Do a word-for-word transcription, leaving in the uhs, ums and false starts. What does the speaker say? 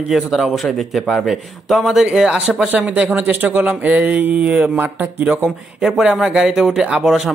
গিয়েছো তারা অবশ্যই দেখতে পারবে। তো আমাদের আশেপাশে আমি দেখানোর চেষ্টা করলাম এই মাঠটা কীরকম। এরপরে আমরা গাড়িতে উঠে আবারও।